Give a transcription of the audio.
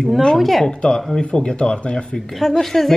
Na, ugye? Ami fogja tartani a függönyt. Hát most ez